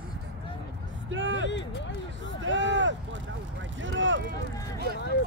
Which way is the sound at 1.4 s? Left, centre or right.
Left.